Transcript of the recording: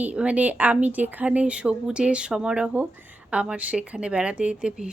মানে আমি যেখানে সবুজের সমারোহ, আমার সেখানে বেড়াতে যেতে।